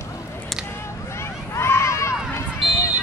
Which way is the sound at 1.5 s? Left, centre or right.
Left.